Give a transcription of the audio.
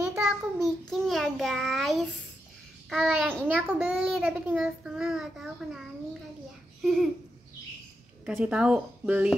Itu aku bikin ya guys. Kalau yang ini aku beli, tapi tinggal setengah, nggak tahu kena angin kali ya. Kasih tahu beli.